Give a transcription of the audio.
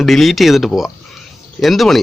Delete ചെയ്തിട്ട് പോവാം. എന്ത് പണി?